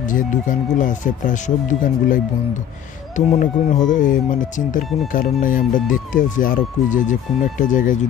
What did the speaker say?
যে দোকানগুলো আছে প্রায় সব দোকানগুলাই বন্ধ। তো মনে করুন মানে চিন্তার কোনো কারণ নাই। আমরা দেখতে আছি আরও খুঁজে যে কোনো একটা জায়গায় যদি।